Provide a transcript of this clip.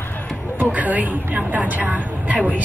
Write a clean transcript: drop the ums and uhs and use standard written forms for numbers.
不可以让大家太危。